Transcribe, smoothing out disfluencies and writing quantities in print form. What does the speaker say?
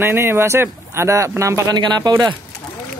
Nah ini Mbak Asep, ada penampakan ikan apa udah?